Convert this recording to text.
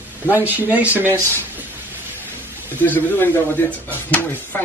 Mijn Chinese mes. Het is de bedoeling dat we dit mooi fijn.